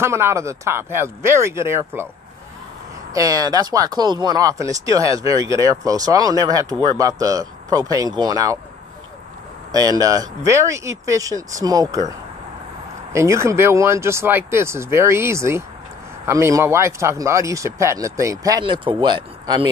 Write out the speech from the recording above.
Coming out of the top, has very good airflow. And that's why I closed one off and it still has very good airflow. So I don't never have to worry about the propane going out. And very efficient smoker. And you can build one just like this. It's very easy. I mean, my wife talking about, oh, you should patent the thing. Patent it for what?